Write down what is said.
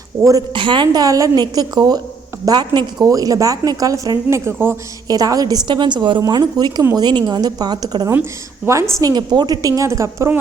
ஒரு ஹேண்டால் நெக்குக்கோ பேக் நெக்குக்கோ இல்லை back நெக்கால் front நெக்குக்கோ ஏதாவது டிஸ்டர்பன்ஸ் வருமானு குறிக்கும் போதே நீங்கள் வந்து பார்த்துக்கிடணும். ஒன்ஸ் நீங்கள் போட்டுட்டீங்க, அதுக்கப்புறம்.